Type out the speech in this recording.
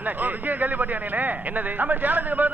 விஷயம் கேள்விப்பட்டியா நீனு? என்னது? நம்ம சேலத்துக்கு.